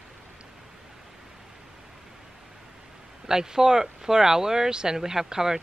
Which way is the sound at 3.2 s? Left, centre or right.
Right.